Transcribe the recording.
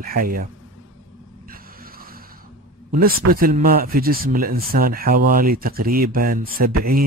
الحية. ونسبة الماء في جسم الإنسان حوالي تقريبا 70.